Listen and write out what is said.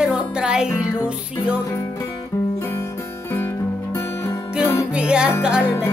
Otra ilusión que un día calme.